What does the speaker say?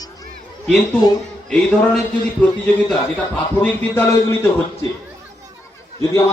কিন্তু এই ধরনের যদি প্রতিযোগিতা যেটা প্রাথমিক বিদ্যালয়গুলিতে হচ্ছে, যদি আমার।